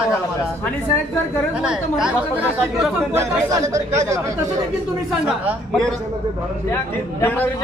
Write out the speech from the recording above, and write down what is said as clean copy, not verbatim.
आणि साहेब, जर गरजवंत महिलांचं जर अस्तित्व संपवत असेल तर तसं देखील तुम्ही सांगा. 13.